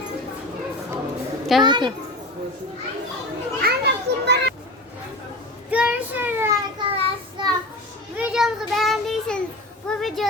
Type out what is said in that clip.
Gel hadi. Anne kumbara. Görüşürüz arkadaşlar. Videomuzu beğendiyseniz bu video.